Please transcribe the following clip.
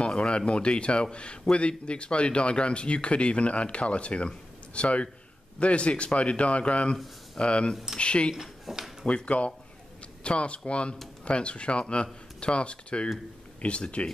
Might want to add more detail. With the exploded diagrams, you could even add colour to them. So there's the exploded diagram sheet. We've got task 1, pencil sharpener. Task 2 is the Jeep.